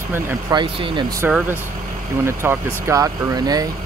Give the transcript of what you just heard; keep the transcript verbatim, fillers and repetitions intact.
And pricing and service, you want to talk to Scott or Renee.